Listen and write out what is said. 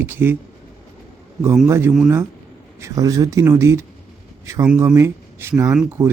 গঙ্গা যমুনা সরস্বতী নদীর সঙ্গমে স্নান করে।